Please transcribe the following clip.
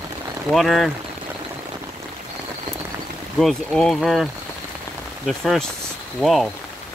Water goes over the first wall.